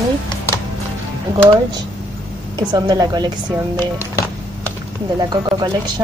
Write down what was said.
Gorge, que son de la colección de la Coco Collection.